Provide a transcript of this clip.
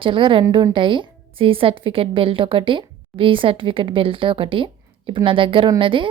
యాక్చువల్గా రెండు ఉంటాయి, C certificate belt ఒకటి, B certificate belt ఒకటి. ఇప్పుడు నా దగ్గర ఉన్నది.